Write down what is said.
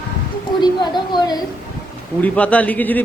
20 পাতা করে। 20 পাতা লিখে যদি।